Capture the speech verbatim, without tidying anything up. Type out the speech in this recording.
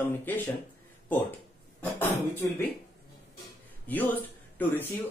Communication port, which will be used to receive.